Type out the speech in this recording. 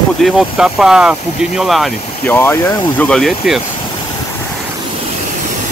Poder voltar para o game online, porque olha, o jogo ali é tenso.